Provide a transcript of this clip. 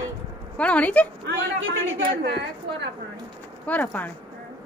कौन होनी च? हाँ, ये कितनी देर है? कोरा पानी। कोरा पानी।